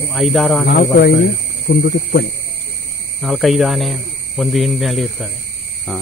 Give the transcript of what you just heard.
ಐದಾರು ಆನೆ 4-5 ಪುಂಡು ಟಿಪ್ಪಣಿ. 4-5 ಆನೆ ಒಂದು ಹಿಂಡಿನಲ್ಲಿ ಇರ್ತವೆ.